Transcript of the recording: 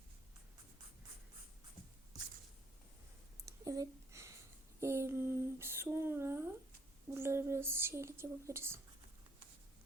Evet. Sonra buralara biraz şeylik yapabiliriz.